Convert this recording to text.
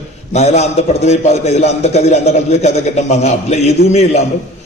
நான் இதெல்லாம் அந்த படத்திலே பார்த்துட்டேன், இதெல்லாம் அந்த கதையில அந்த காலத்திலே கதை கேட்டம்பாங்க. அப்படிலாம் எதுவுமே இல்லாமல்.